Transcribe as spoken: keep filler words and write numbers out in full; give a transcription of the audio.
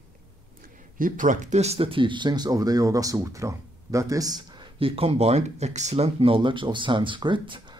He practiced the teachings of the Yoga Sutra. That is, he combined excellent knowledge of Sanskrit.